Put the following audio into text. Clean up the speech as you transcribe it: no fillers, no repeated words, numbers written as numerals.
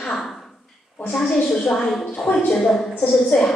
好，我相信叔叔阿姨会觉得这是最好。